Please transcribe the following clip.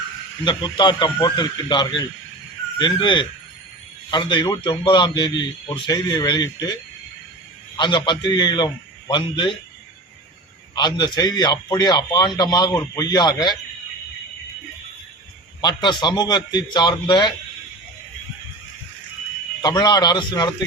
இந்த குத்தாட்டம் போட்டிருக்கின்றார்கள் என்று கடந்த 29ஆம் தேதி ஒரு செய்தியை வெளியிட்டு அந்த பத்திரிகையிலும் வந்து அந்த செய்தி அப்படியே அபாண்டமாக ஒரு பொய்யாக மற்ற சமூகத்தை சார்ந்த தமிழ்நாடு அரசு நடத்தி.